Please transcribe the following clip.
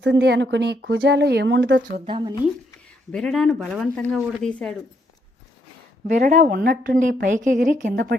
వస్తుంది అనుకుని కూజాలో ఏముండదో చూద్దామని బిరడాను బలవంతంగా ఊడదీశాడు. బిరడా ఉన్నట్టుండి పైకెగిరి కింద.